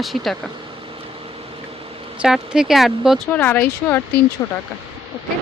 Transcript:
80 টাকা। 4 থেকে 8 বছর 250 আর 300 টাকা। ওকে।